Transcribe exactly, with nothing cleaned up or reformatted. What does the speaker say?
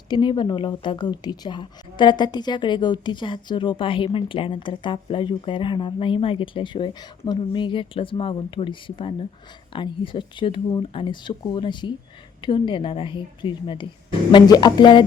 तिने बनवला होता गवती चहा. तर आता तिच्याकडे गवती चहाचं रोप आहे म्हटल्यानंतर आता आपला जीव काय राहणार नाही मागितल्याशिवाय, म्हणून मी घेतलंच मागून थोडीशी पानं आणि ही स्वच्छ धुवून आणि सुकवून अशी ठेवून देणार आहे फ्रीजमध्ये, म्हणजे आपल्याला.